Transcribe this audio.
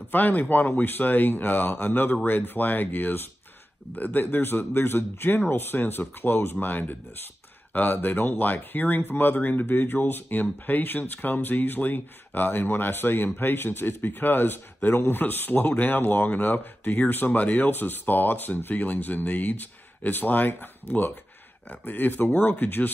Finally, why don't we say another red flag is there's a general sense of closed-mindedness. They don't like hearing from other individuals. Impatience comes easily. And when I say impatience, it's because they don't want to slow down long enough to hear somebody else's thoughts and feelings and needs. It's like, look, if the world could just